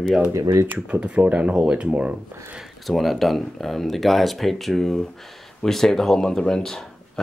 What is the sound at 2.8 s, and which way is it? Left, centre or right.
Speech, centre.